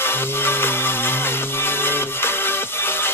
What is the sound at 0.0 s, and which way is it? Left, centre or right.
Music, left.